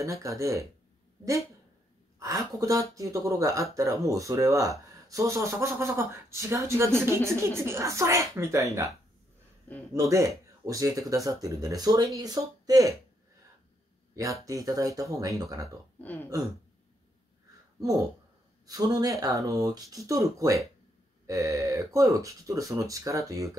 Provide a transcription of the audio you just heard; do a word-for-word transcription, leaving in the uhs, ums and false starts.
中で、で、ああ、ここだっていうところがあったら、もうそれは、そうそう、そこそこそこ、違う違う、次次次、あ、それみたいなので、教えてくださってるんでね、それに沿って、やっていただいた方がいいのかなと。うん。うん。もう、そのね、あの、聞き取る声、えー、声を聞き取るその力というか、